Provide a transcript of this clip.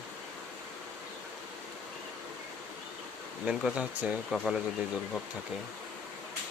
Main কথা হচ্ছে কপালে যদি দুর্ভোগ থাকে।